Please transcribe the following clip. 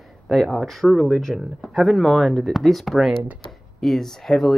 They are True Religion. Have in mind that this brand is heavily